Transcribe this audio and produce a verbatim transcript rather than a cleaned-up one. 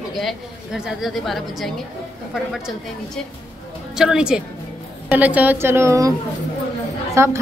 हो गया है, घर जाते जाते बारह बज जाएंगे, तो फटाफट चलते हैं नीचे। चलो नीचे, चलो चलो चलो सब।